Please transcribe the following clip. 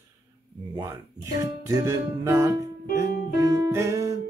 One, you didn't knock, then you entered.